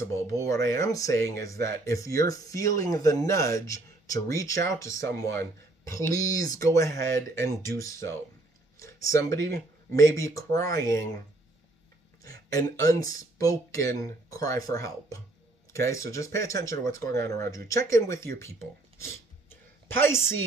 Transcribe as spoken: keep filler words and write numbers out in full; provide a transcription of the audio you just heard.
But what I am saying is that if you're feeling the nudge to reach out to someone, please go ahead and do so. Somebody may be crying an unspoken cry for help. Okay, so just pay attention to what's going on around you. Check in with your people. Pisces.